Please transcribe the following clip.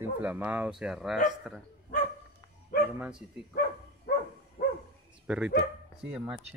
Inflamado, se arrastra. Es mansitico. Es perrito. Sí, es macho.